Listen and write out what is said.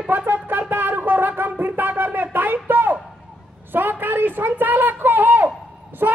बचतकर्ताहरूको रकम फिर्ता गर्ने दायित्व सहकारी सञ्चालकको हो।